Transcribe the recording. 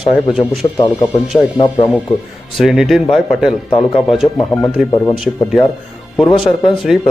સાહેબ, જંબુસર તાલુકા પંચાયતના પ્રમુખ શ્રી નીતિનભાઈ પટેલ, તાલુકા ભાજપ મહામંત્રી બળવંતસિંહ પઢિયાર, પૂર્વ સરપંચ શ્રી.